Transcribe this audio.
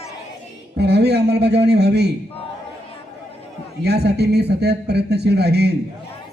प्रभावी अंमलबजावणी व्हावी यासाठी मी सतत प्रयत्नशील राहीन.